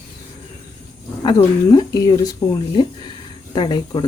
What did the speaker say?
അതൊന്ന് ഈ ഒരു സ്പൂണിൽ തടവി കൊടുക്കുക.